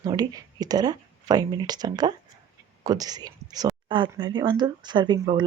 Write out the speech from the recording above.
ನೋಡಿ, ಈ ಥರ 5 ಮಿನಿಟ್ಸ್ ತನಕ ಕುದಿಸಿ. ಸೊ ಆದಮೇಲೆ ಒಂದು ಸರ್ವಿಂಗ್ ಬೌಲ್.